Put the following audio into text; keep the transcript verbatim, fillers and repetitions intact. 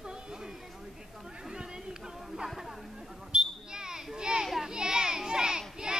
Ježek, Ježek.